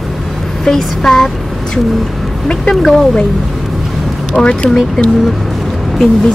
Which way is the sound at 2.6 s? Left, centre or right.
Centre.